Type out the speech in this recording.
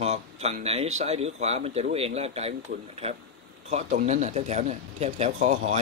หอบฝั่งไหนซ้ายหรือขวามันจะรู้เองร่างกายของคุณนะครับเคาะตรงนั้นน่ะแถวๆเนี่ยแถวคอหอย